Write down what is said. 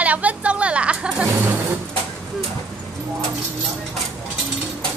2分钟了啦。